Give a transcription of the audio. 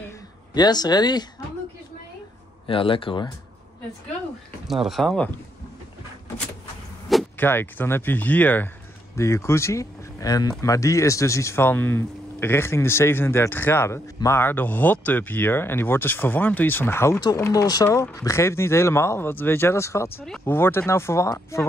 Yes, ready? Handdoekjes mee? Ja, lekker hoor. Let's go. Nou, daar gaan we. Kijk, dan heb je hier de jacuzzi. Maar die is dus iets van richting de 37 graden. Maar de hot tub hier, en die wordt dus verwarmd door iets van houten onder of zo. Ik begreep het niet helemaal. Wat weet jij dat, schat? Sorry? Hoe wordt dit nou verwarmd?